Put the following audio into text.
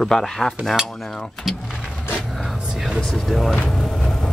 For about a half an hour now. Let's see how this is doing.